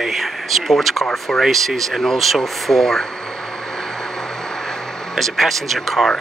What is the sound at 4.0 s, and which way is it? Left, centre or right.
Vehicle, centre.